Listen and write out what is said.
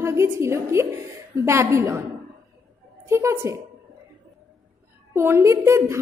ভাগে ছিল কি? ব্যাবিলন। ঠিক আছে। পণ্ডিতদের।